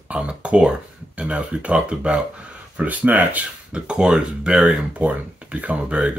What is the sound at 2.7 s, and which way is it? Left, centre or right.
Speech, right.